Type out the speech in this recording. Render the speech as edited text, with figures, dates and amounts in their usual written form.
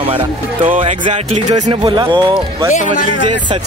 हमारा। तो एग्जैक्टली जो इसने बोला वो बस समझ लीजिए सच।